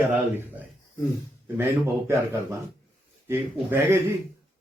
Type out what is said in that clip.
پیارا لکھدا ہے تے میں ایہنوں بہت پیار کردا۔ تے اوہ بہہ گئے جی۔